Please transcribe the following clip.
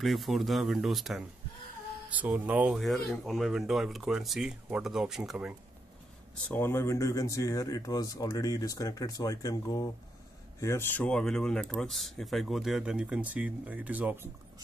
Play for the Windows 10. So now here on my window I will go and see what are the options coming. So on my window you can see here it was already disconnected, so I can go here, show available networks. If I go there, then you can see it is